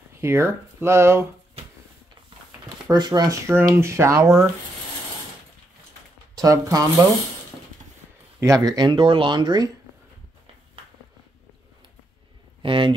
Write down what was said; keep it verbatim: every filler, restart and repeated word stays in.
Here, hello. First restroom, shower, tub combo. You have your indoor laundry, and